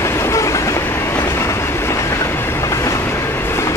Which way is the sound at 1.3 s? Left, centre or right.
Left.